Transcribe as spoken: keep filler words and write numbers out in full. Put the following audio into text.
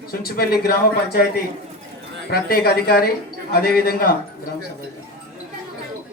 చుంచుపల్లి గ్రామ పంచాయతీ ప్రత్యేక అధికారి, అదేవిధంగా గ్రామ సభ.